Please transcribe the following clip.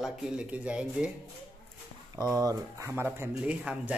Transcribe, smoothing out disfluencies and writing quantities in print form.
के लेके जाएंगे और हमारा फैमिली हम जाए।